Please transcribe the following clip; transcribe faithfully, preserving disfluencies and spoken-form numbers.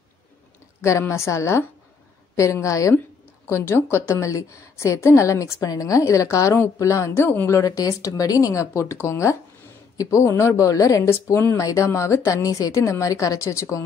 கரம் மசாலா, பெருங்காயம், கொஞ்சம் கொத்தமல்லி சேர்த்து நல்லா மிக்ஸ் பண்ணிடுங்க. இதில் காரம் உப்புலாம் வந்து உங்களோட டேஸ்ட் படி நீங்கள் போட்டுக்கோங்க. இப்போது இன்னொரு பவுலில் ரெண்டு ஸ்பூன் மைதா மாவு தண்ணி சேர்த்து இந்த மாதிரி கரைச்சி வச்சுக்கோங்க.